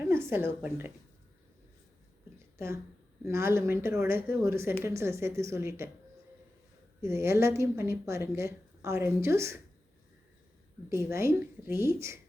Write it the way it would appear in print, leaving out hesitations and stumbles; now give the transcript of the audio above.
நான் செலவு பண்ணுறேன். புரியுதா? 4 மென்டரோட ஒரு சென்டென்ஸில் சேர்த்து சொல்லிட்டேன். இதை எல்லாத்தையும் பண்ணி பாருங்கள். Orange juice, divine, reach.